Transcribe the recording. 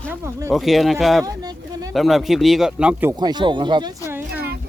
แล้วบอกเลย โอเคนะครับ สำหรับคลิปนี้ก็น้องจุกให้โชคนะครับ เฉยๆเอา